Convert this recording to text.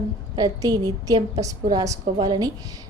ప్రతి నిత్యం పసుపు రాసుకోవాలని.